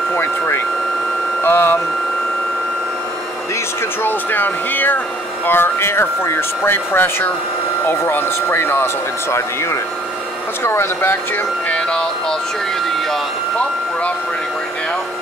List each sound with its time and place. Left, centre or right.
0.1 s a sound: left
4.0 s speech: left
11.7 s music: centre